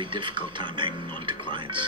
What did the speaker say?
Difficult time hanging on to clients.